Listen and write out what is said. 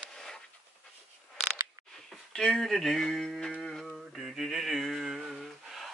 Do do do do do do do.